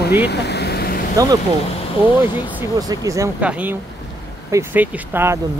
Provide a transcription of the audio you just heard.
Bonita. Então, meu povo, hoje, se você quiser um carrinho perfeito estado,